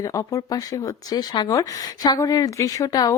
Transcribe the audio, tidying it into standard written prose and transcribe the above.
অপর পাশে হচ্ছে সাগর। সাগরের দৃশ্যটাও।